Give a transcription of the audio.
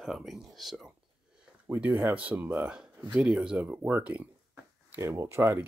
Humming. So we do have some videos of it working, and we'll try to